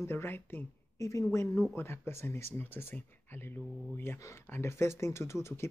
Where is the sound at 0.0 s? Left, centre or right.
Left.